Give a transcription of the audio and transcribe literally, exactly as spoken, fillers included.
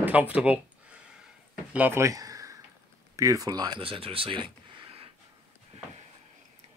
Comfortable, lovely, beautiful light in the centre of the ceiling.